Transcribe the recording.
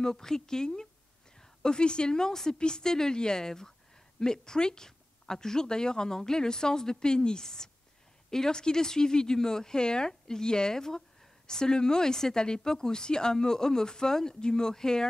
Mot pricking, officiellement, c'est pister le lièvre. Mais prick a toujours d'ailleurs en anglais le sens de pénis. Et lorsqu'il est suivi du mot hare, lièvre, c'est le mot, et c'est à l'époque aussi un mot homophone du mot hair.